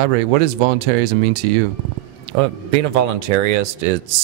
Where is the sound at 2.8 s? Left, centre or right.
Right.